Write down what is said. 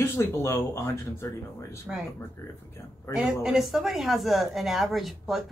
Usually below 130 millimeters of mercury if we can. Or even lower. And if somebody has an average blood